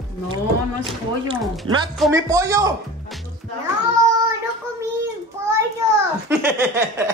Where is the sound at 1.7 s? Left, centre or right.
Right.